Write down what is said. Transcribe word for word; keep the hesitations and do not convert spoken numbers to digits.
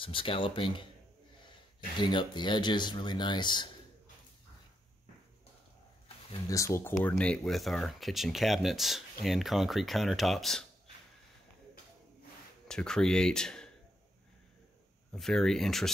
Some scalloping, ding up the edges, really nice. And this will coordinate with our kitchen cabinets and concrete countertops to create a very interesting